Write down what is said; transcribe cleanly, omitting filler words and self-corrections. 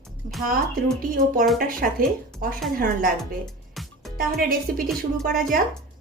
ভাত, রুটি ও পরোটার সাথে অসাধারণ লাগবে। তাহলে রেসিপিটি শুরু করা যাক।